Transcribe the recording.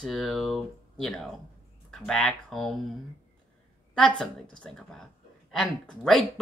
To, you know, come back home. That's something to think about. And great.